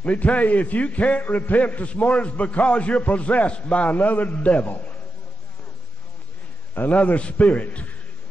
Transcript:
Let me tell you, if you can't repent this morning, it's because you're possessed by another devil, another spirit.